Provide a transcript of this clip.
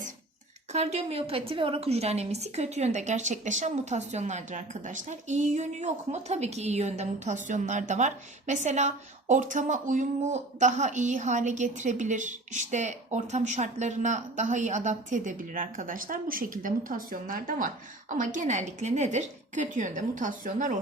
Kardiyomiyopati ve orak hücre anemisi kötü yönde gerçekleşen mutasyonlardır arkadaşlar. İyi yönü yok mu? Tabii ki iyi yönde mutasyonlar da var. Mesela ortama uyumu daha iyi hale getirebilir. İşte ortam şartlarına daha iyi adapte edebilir arkadaşlar. Bu şekilde mutasyonlar da var. Ama genellikle nedir? Kötü yönde mutasyonlar.